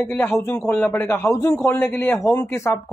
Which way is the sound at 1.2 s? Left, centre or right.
Left.